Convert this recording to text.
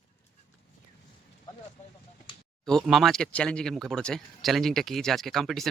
তো মামা আজকে চ্যালেঞ্জিংয়ের মুখে পড়েছে। চ্যালেঞ্জিংটা কি, যে আজকে কম্পিটিশন।